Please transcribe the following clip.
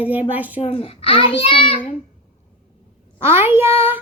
Başlıyorum. Arya. Arya.